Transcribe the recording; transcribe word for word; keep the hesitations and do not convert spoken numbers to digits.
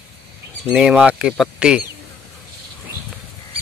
नीम आग की पत्ती।